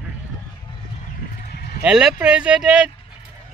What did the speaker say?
Hello, President.